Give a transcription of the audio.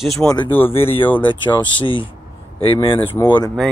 Just wanted to do a video, let y'all see, amen, it's more than main.